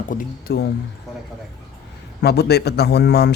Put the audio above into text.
Ako didto. Correct, correct. Mabot ba panahon, ma'am?